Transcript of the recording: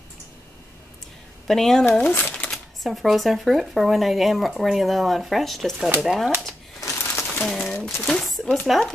Bananas, some frozen fruit for when I am running low on fresh, just go to that. And this was not